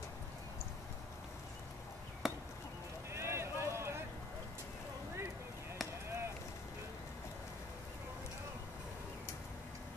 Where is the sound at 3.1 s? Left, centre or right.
Right.